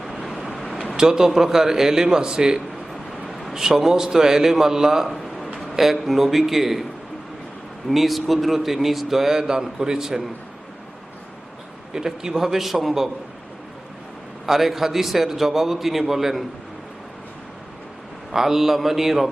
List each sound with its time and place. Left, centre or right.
0.9 s a man's voice: centre
2.9 s vehicle: centre
3.5 s a man's voice: centre
5.0 s a sound: centre
5.5 s a man's voice: centre
7.9 s a man's voice: centre
9.4 s a man's voice: centre
11.9 s a man's voice: centre
14.4 s a man's voice: centre
18.3 s a man's voice: centre